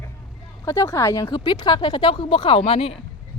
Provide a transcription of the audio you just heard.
เขาเจ้าขายหยังคือปิดคักเลย เขาเจ้าคือบ่เข้ามานี่